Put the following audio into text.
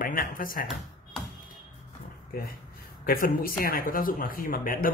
Bánh nặng phát sáng. Ok. Cái phần mũi xe này có tác dụng là khi mà bé đâm.